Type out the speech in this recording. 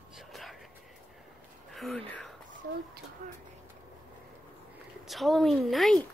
So dark. Oh no. So dark. It's Halloween night.